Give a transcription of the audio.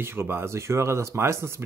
Rüber. Also ich höre das meistens mit